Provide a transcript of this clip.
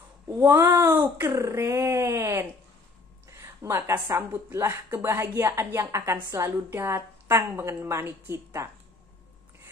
Wow, keren. Maka sambutlah kebahagiaan yang akan selalu datang menemani kita.